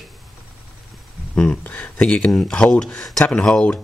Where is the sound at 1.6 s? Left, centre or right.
Centre.